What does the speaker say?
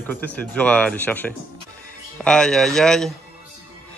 Côté, c'est dur à aller chercher. Aïe, aïe, aïe.